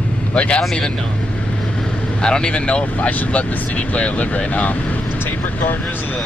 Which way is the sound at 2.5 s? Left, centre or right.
Left.